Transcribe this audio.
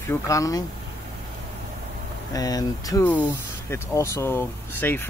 Fuel economy, and two, it's also safer.